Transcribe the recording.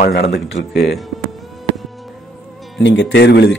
நடந்துக்கிட்டு இருக்கு. நீங்கள் தேர்வு எழுதி.